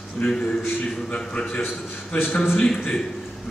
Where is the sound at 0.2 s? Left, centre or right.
Left.